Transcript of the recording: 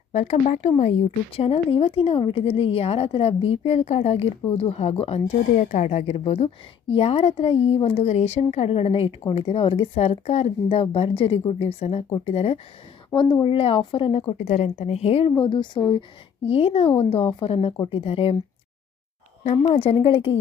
Welcome back to my YouTube channel. ಇವತ್ತಿನ ವಿಡಿಯೋದಲ್ಲಿ ಯಾರ ಹತ್ರ BPL card ಆಗಿರ್ಬೋದು ಹಾಗೂ ಅಂತ್ಯೋದಯ ಕಾರ್ಡ್ ಆಗಿರ್ಬೋದು, ಯಾರ ಹತ್ರ ಈ ಒಂದು ರೇಷನ್ ಕಾರ್ಡ್ಗಳನ್ನು ಇಟ್ಕೊಂಡಿದ್ದೀರೋ ಅವ್ರಿಗೆ ಸರ್ಕಾರದಿಂದ ಭರ್ಜರಿ ಗುಡ್ ನ್ಯೂಸನ್ನು ಕೊಟ್ಟಿದ್ದಾರೆ. ಒಂದು ಒಳ್ಳೆಯ ಆಫರನ್ನು ಕೊಟ್ಟಿದ್ದಾರೆ ಅಂತಲೇ ಹೇಳ್ಬೋದು. ಸೊ ಏನೋ ಒಂದು ಆಫರನ್ನು ಕೊಟ್ಟಿದ್ದಾರೆ ನಮ್ಮ ಜನಗಳಿಗೆ.